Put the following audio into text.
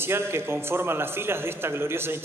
Que conforman las filas de esta gloriosa